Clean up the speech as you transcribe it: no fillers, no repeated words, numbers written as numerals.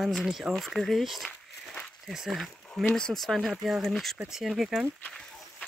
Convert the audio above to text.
Wahnsinnig aufgeregt. Der ist ja mindestens 2,5 Jahre nicht spazieren gegangen.